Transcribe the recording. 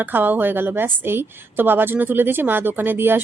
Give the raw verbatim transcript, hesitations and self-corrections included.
খাওয়াও হয়ে গেল, ব্যাস এই। তো বাবার জন্য তুলে দিয়েছি, মা দোকানে দিয়ে আসবে।